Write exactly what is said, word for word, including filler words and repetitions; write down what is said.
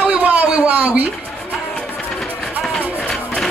Wawi wawi.